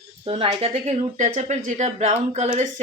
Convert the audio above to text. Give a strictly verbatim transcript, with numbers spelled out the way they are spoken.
তো নাইকা থেকে root touch আপের যেটা ব্রাউন কালারের।